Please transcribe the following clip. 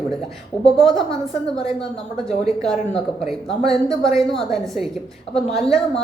വിടുക. ഉപബോധ മനസ്സെന്ന് പറയുന്നത് നമ്മുടെ ജോലിക്കാരൻ എന്നൊക്കെ പറയും. നമ്മൾ എന്ത് പറയുന്നു അതനുസരിക്കും. അപ്പം നല്ലത്.